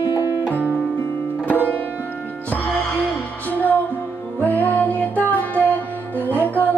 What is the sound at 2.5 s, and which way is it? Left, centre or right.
Music, left.